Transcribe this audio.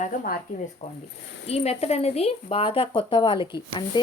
Marking వేసుకోండి. ఈ method అనేది బాగా కొత్త వాళ్ళకి, అంటే.